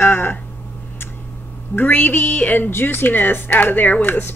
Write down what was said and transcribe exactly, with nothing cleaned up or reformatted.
uh, gravy and juiciness out of there with a spoon.